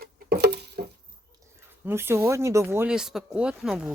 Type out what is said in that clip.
Ну, сьогодні доволі спекотно було.